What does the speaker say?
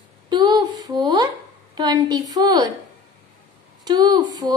2 4 24. 2 4.